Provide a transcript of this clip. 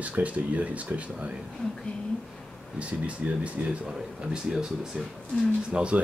Scratch the ear, he scratched the eye. Okay. You see this ear is alright. This ear also the same. Schnauzer.